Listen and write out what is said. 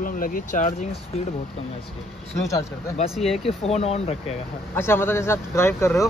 लगी, charging speed बहुत कम है इसकी। स्लो चार्ज करता है। बस ये है कि फ़ोन ऑन रखेगा। अच्छा, मतलब जैसे आप ड्राइव कर रहे हो।